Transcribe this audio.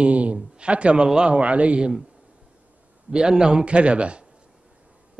حكم الله عليهم بأنهم كذبة.